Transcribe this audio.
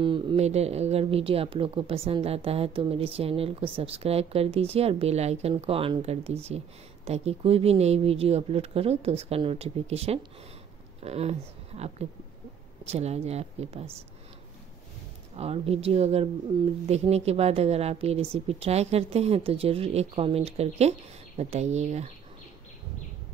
मेरे अगर वीडियो आप लोग को पसंद आता है तो मेरे चैनल को सब्सक्राइब कर दीजिए और बेल आइकन को ऑन कर दीजिए, ताकि कोई भी नई वीडियो अपलोड करो तो उसका नोटिफिकेशन आपके चला जाए आपके पास। और वीडियो अगर देखने के बाद अगर आप ये रेसिपी ट्राई करते हैं तो ज़रूर एक कमेंट करके बताइएगा।